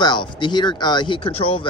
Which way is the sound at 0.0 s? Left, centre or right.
Centre.